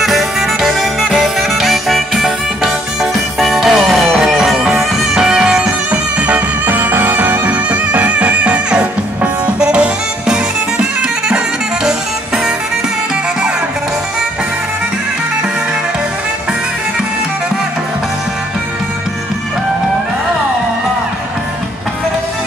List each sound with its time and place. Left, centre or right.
0.0 s music: centre; by 7.4 s right
7.4 s music: right